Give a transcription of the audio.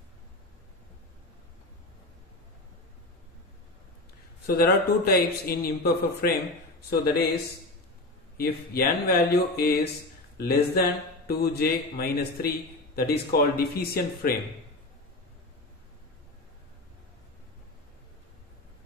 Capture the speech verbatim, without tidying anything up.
So there are two types in imperfect frame. So that is, if n value is less than two j minus three, that is called deficient frame.